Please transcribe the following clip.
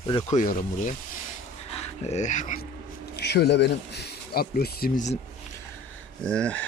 Böyle koyuyorum buraya. Şöyle benim aplostimizin.